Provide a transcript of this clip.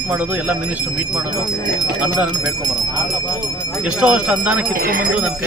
ಮಾಡೋದು, ಎಲ್ಲ minister meet ಮಾಡೋದು, ಅನುದಾನ ಬೇಡ್ಕೊಂಬರೋದು. ಎಷ್ಟೋ ಅಷ್ಟು ಅನುದಾನ ಕಿತ್ಕೊಂಡ್ಬಂದು ನನ್ನ ಕೈ.